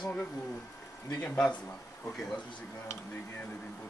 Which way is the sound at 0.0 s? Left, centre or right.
Centre.